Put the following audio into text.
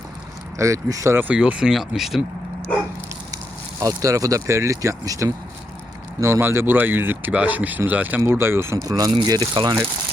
Evet, üst tarafı yosun yapmıştım. Alt tarafı da perlit yapmıştım. Normalde burayı yüzük gibi açmıştım zaten. Burada yosun kullandım. Geri kalan hep